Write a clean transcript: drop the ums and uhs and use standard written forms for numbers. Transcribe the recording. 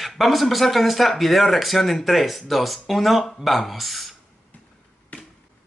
Vamos a empezar con esta video reacción en 3, 2, 1, vamos.